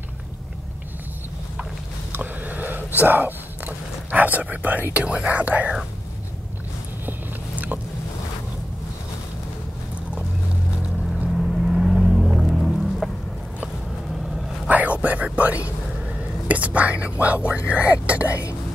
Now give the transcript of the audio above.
So, how's everybody doing out there? I hope everybody is fine and well where you're at today.